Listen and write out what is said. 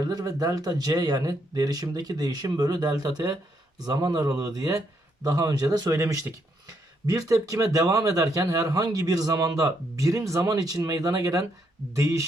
Ve delta C yani derişimdeki değişim bölü delta T zaman aralığı diye daha önce de söylemiştik. Bir tepkime devam ederken herhangi bir zamanda birim zaman için meydana gelen değişim.